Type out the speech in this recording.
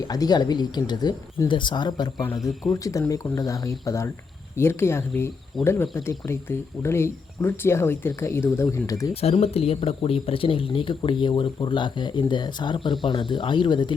அதிக அளவில் இருக்கின்றது. இந்த சாரப்பருப்பானது குளிர்ச்சி தன்மை கொண்டதாக இருப்பதால் இயற்கையாகவே உடல் வெப்பத்தை குறைத்து உடலை குளிர்ச்சியாக வைத்திருக்க இது உதவுகின்றது. சருமத்தில் ஏற்படக்கூடிய பிரச்சனைகளை நீக்கக்கூடிய ஒரு பொருளாக இந்த சாரப்பருப்பானது ஆயுர்வேதத்தில்.